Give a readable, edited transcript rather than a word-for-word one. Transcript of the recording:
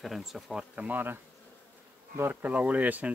Diferență foarte mare, doar că la ulei.